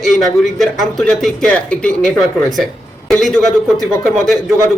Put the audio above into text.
এই নাগরিকদের আন্তর্জাতিক একটি নেটওয়ার্ক রয়েছে। টেলিযোগাযোগ কর্তৃপক্ষের মতে যোগাযোগ।